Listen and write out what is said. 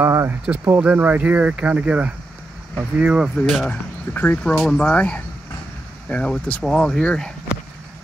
Just pulled in right here, kind of get a view of the creek rolling by with this wall here.